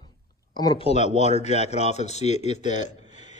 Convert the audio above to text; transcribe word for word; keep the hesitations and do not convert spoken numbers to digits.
I'm gonna pull that water jacket off and see if that